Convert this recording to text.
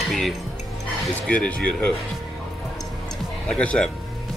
Be as good as you had hoped. Like I said,